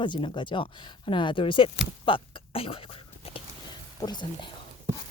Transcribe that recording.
부러지는 거죠. 하나, 둘, 셋, 빡. 아이고, 아이고, 어떻게 부러졌네요.